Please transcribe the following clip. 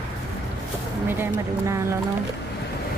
ไม่ได้มาดูนานแล้วเนาะ